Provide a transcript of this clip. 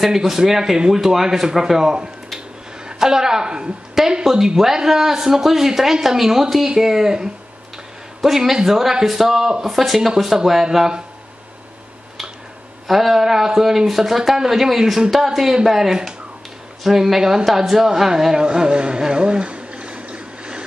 Di costruire anche il Vultu, anche se proprio. Allora, tempo di guerra sono quasi 30 minuti che, quasi mezz'ora che sto facendo questa guerra. Allora, quello lì mi sta attaccando, vediamo i risultati. Bene, sono in mega vantaggio. Ah, era ora.